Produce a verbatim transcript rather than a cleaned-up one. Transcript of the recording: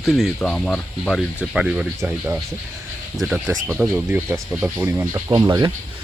প্রতিনিয়ত আমার বাড়ির যে পারিবারিক চাহিদা আছে, যেটা তেজপাতা, যদিও তেজপাতার পরিমাণটা কম লাগে।